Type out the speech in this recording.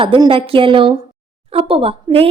അതുണ്ടാക്കിയാലോ? അപ്പോൾ വാ,